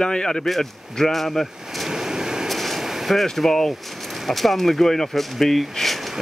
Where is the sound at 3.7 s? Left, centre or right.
Centre.